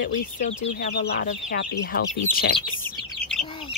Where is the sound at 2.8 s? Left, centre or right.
Centre.